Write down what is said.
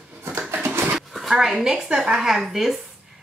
All right, next up I have this.